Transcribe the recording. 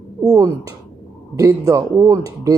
Old বৃদ্ধ, old.